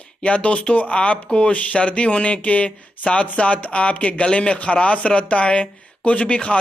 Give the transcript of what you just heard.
या दोस्तों आपको सर्दी होने के साथ साथ आपके गले में खराश रहता है, कुछ भी खा।